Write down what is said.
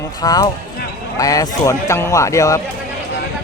เท้า แปรสวนจังหวะเดียวครับ